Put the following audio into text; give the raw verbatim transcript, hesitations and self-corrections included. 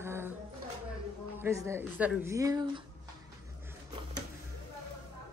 Uh, what is that? Is that a view?